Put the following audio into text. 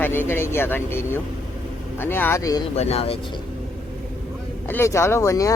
નીકળી ગયા કન્ટિન્યુ અને આ રીલ બનાવે છે. એટલે ચાલો બન્યા.